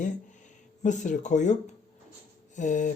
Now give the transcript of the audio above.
Mısırı koyup.